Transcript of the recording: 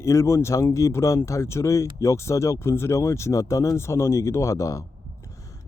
일본 장기 불안 탈출의 역사적 분수령을 지났다는 선언이기도 하다.